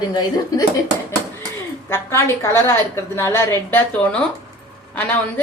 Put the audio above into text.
இது வந்து தக்காளி கலராக இருக்கிறதுனால ரெட்டாக தோணும். ஆனால் வந்து.